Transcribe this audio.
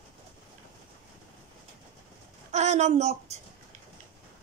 And I'm knocked.